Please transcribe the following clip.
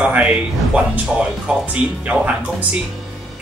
係群才擴展有限公司。